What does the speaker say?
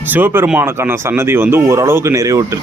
சிவபெருமானுக்கான சன்னதி வந்து ஓரளவுக்கு நிறைவுற்று.